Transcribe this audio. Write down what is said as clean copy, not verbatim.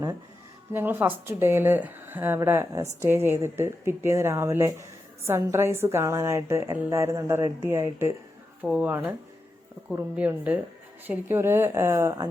ഞങ്ങൾ ഫസ്റ്റ് ഡേയിൽ ഇവിടെ സ്റ്റേ ചെയ്തിട്ട് പിറ്റേന്ന് രാവിലെ സൺറൈസ് കാണാനായിട്ട് എല്ലാവരും നല്ല റെഡിയായിട്ട് പോവുകയാണ്. കുറുമ്പിയുണ്ട്. ശരിക്കും ഒരു